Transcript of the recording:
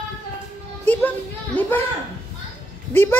Di ba? Di ba? Di ba?